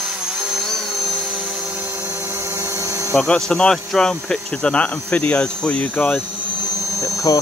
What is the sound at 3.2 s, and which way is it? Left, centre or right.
Speech, centre.